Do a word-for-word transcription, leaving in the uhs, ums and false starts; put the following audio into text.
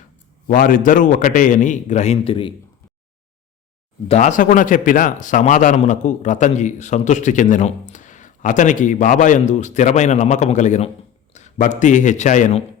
వారిద్దరూ ఒకటే అని గ్రహింతిరి. దాసగణు చెప్పిన సమాధానమునకు రతన్జీ సంతుష్టి చెందెను. అతనికి బాబాయందు స్థిరమైన నమ్మకము కలిగెను. భక్తి హెచ్చాయెను.